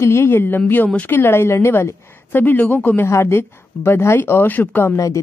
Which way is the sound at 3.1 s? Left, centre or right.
Left.